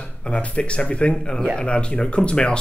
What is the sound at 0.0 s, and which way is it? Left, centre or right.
Speech, left.